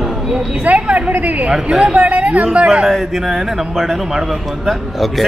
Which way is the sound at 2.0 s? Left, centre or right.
Right.